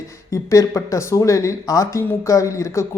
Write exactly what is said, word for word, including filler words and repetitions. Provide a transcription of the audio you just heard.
இப்பேற்பட்ட சூழலில் அதிமுகவில் இருக்கக்கூடிய.